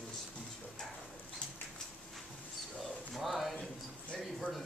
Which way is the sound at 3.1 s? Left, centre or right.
Centre.